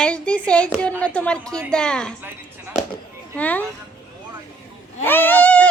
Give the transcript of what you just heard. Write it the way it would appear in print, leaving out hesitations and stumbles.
Gas দিছে এই জন্য তোমার খিদা। হ্যাঁ।